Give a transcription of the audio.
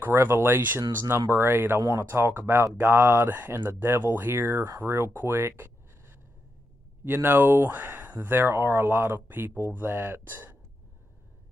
Revelations number 8. I want to talk about God and the devil here real quick. You know, there are a lot of people that